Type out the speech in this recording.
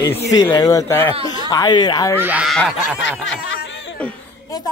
Y sí le gusta. Ay, ay, ay.